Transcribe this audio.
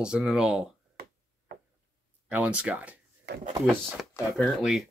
In it all. Alan Scott, who is apparently